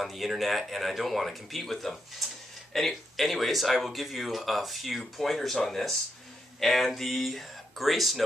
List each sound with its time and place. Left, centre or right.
0.0 s speech: centre